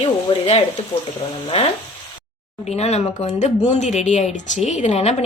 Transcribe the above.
ஒவ்வொரு இதாக எடுத்து போட்டுக்கிறோம் நம்ம. அப்படின்னா நமக்கு வந்து பூந்தி ரெடி ஆயிடுச்சு. இதில் என்ன பண்ணி